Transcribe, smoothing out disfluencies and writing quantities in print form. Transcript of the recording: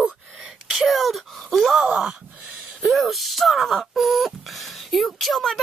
Killed Lola! You son of a... You killed my